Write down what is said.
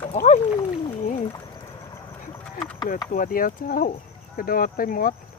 โอ้ย เหลือตั๋วเดียวเจ้า กระโดดไปหมด